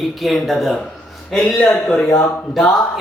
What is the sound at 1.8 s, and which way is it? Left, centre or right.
Speech, centre.